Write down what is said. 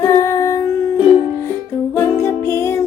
น ก็หวังแค่เพียง